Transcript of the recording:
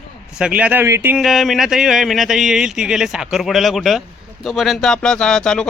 सगळे आता वेटिंग. मीनाताई आहे, मीनाताई येईल, ती गेले साखरपुड्याला कुठं, तोपर्यंत आपला चालू.